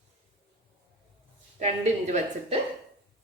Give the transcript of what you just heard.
2 inch വച്ചിട്ട്.